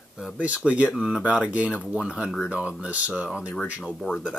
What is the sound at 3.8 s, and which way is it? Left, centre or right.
Speech, centre.